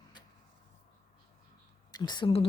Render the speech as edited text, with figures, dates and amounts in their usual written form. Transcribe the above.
Все буде.